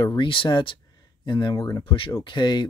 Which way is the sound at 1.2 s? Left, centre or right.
Left.